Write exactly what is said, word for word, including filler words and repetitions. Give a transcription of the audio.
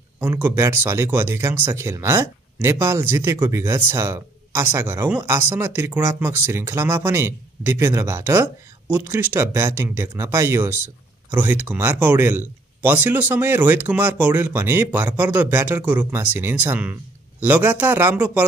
उनको ब्याट चलेको अधिकांश खेलमा नेपाल जितेको विगत छ। आशा गरौं आसन्न त्रिकोणात्मक श्रृङ्खलामा पनि दिपेन्द्रबाट उत्कृष्ट ब्याटिङ देख्न पाइयोस्। रोहित कुमार पौडेल। पछिल्लो समय रोहित कुमार पौडेल पनि भरपर्दो ब्याटरको रूपमा चिनिन्छन्। लगातार राम्रो।